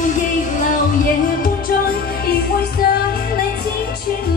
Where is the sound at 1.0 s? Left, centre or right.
Left.